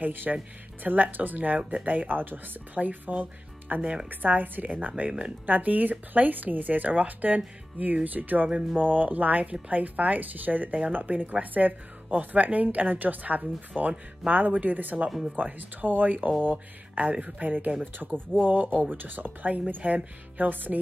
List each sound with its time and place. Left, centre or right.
0.0 s a woman's voice: right
15.0 s speech: centre
15.3 s speech: right
19.8 s a woman's voice: right
20.3 s speech: right